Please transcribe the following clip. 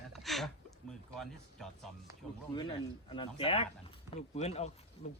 มือก่อนที่จอดซ่อมช่วง ลูกปืนอันนั้นแตก ลูกปืนเอาลูก